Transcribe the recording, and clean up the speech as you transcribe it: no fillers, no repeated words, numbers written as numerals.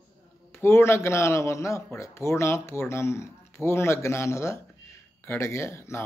ಪೂರ್ಣ ಜ್ಞಾನವನ್ನು ಪೂರ್ಣಾತ್ ಪೂರ್ಣಂ, ಪೂರ್ಣ ಜ್ಞಾನದ ಕಡೆಗೆ ನಾವು.